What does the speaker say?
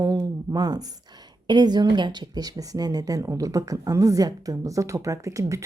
Olmaz. Erozyonun gerçekleşmesine neden olur. Bakın anız yaktığımızda topraktaki bütün